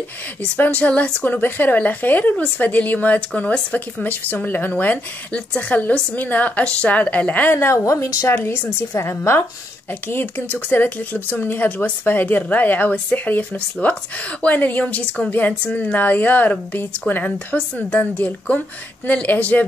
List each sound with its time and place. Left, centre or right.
0.4 s speech: left
2.3 s a woman's voice: centre
7.5 s a woman's voice: left
8.5 s a woman's voice: left